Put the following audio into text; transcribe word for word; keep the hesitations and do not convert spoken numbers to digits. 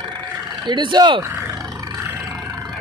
ఇడుసు.